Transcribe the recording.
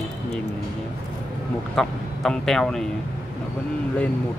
Nhìn một cọng tong teo này nó vẫn lên một.